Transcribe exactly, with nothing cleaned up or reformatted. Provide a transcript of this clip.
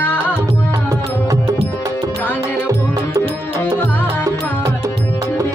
আমার প্রাণের বন্ধু আমার।